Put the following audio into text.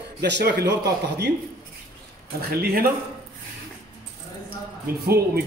ده الشبك اللي هو بتاع التحضين، هنخليه هنا من فوق ومن.